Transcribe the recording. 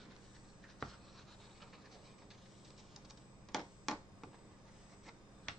(no speech)